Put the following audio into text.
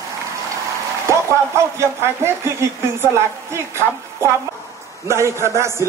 เพราะความเท่าเทียมทางเพศคืออีกหนึ่งสลักที่ค้ำความ ในคณะศิล